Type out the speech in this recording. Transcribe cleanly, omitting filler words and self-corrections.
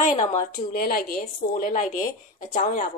ရဲ့နောက်မှာ to လဲလိုက်တယ် for လဲလိုက်တယ်အကြောင်းအရာပေါ့။